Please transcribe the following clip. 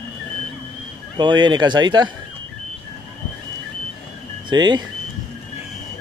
¿Cómo viene? ¿Cansadita? ¿Sí?